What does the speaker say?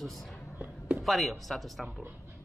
Vario 160.